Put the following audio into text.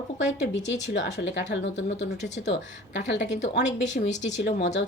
অল্প কয়েকটা বিচেই ছিল, আসলে কাঁঠাল নতুন নতুন উঠেছে তো কাঁঠালটা কিন্তু অনেক বেশি মিষ্টি ছিল, মজাও।